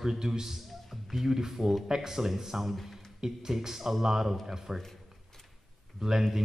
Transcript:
Produce a beautiful, excellent sound, it takes a lot of effort. Blending.